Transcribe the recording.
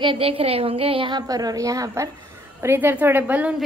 देख रहे होंगे यहाँ पर और यहाँ पर, और इधर थोड़े बलून भी।